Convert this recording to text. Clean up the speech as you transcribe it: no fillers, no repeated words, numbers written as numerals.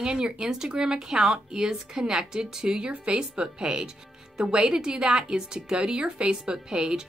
And your Instagram account is connected to your Facebook page. The way to do that is to go to your Facebook page.